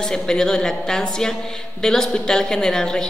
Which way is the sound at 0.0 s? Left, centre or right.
Centre.